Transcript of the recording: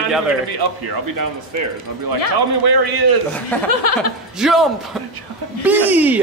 Together. I'm gonna be up here. I'll be down the stairs. I'll be like, tell me where he is. Jump! B!